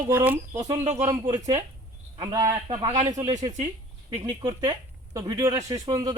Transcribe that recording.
গরম, প্রচন্ড গরম পড়েছে। আমরা একটা বাগানে চলে এসেছি পিকনিক করতে। তো ভিডিওটা শেষ পর্যন্ত।